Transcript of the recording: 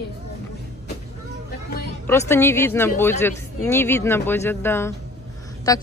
Просто не видно будет. Не видно будет, да. Так.